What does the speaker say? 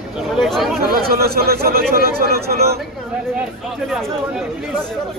चलो चलो चलो चलो चलो चलो चलो।